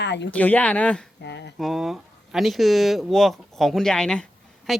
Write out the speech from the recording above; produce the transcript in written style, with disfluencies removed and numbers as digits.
อยู่ เกี่ยวหญ้านะ จ้ะ อ๋อ อันนี้คือวัวของคุณยายนะ ให้